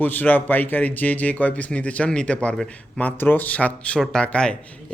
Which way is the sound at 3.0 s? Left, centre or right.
Left.